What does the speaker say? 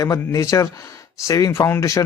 તેમજ nature saving foundation.